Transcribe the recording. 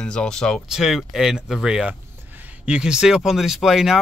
And there's also two in the rear. You can see up on the display now.